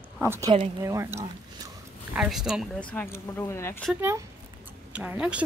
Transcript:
I'm kidding, they weren't on. I just do them because we're doing the next trick now. Alright, next trick.